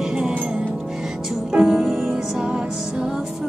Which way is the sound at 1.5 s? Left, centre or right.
Centre.